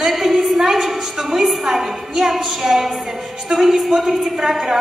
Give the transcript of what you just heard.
Но это не значит, что мы с вами не общаемся, что вы не смотрите программу.